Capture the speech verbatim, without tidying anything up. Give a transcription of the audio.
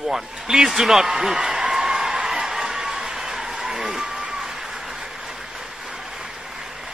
Want. Please do not root.